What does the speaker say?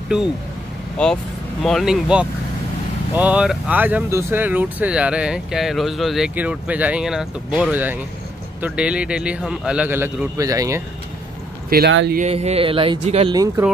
2 of morning walk और आज हम दूसरे रूट से जा रहे हैं। क्या है, रोज़ रोज़ एक ही रूट पे जाएंगे ना तो बोर हो जाएंगे, तो डेली डेली हम अलग अलग रूट पे जाएंगे। फ़िलहाल ये है LIG का लिंक रोड।